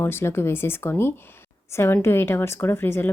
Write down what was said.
మౌల్డ్స్లోకి వేసేసుకొని 7 to 8 hours కూడా ఫ్రీజర్లో.